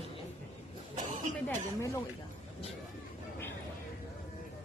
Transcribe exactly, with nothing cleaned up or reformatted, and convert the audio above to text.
ทำไมแดดยังไม่ลงอีกอะ